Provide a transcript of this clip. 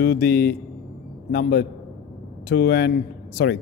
Do the number 2 and sorry.